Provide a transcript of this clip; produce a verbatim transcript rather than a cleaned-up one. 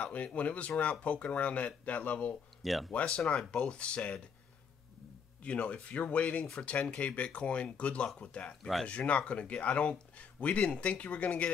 When it was around poking around that, that level, Yeah. Wes and I both said, you know, if you're waiting for ten K Bitcoin, good luck with that, because Right. you're not gonna get, I don't, we didn't think you were gonna get